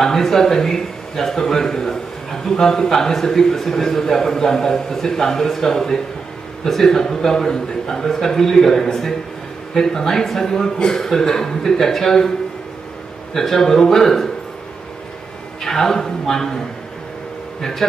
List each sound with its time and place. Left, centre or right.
0.0 s a man's voice: centre
13.3 s a man's voice: centre
15.6 s speech: centre
17.6 s speech: centre